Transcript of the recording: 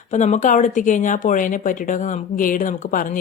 അപ്പോൾ നമുക്ക് അവിടെ എത്തിക്കഴിഞ്ഞാൽ ആ പുഴേനെ പറ്റിയിട്ടൊക്കെ നമുക്ക് ഗൈഡ് നമുക്ക് പറഞ്ഞു.